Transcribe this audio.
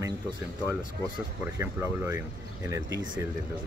En todas las cosas, por ejemplo, hablo en el diésel, de los